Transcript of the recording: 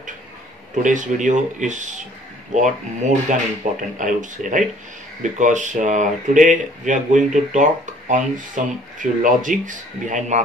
Today's video is what more than important, I would say, right? Because today we are going to talk on some few logics behind.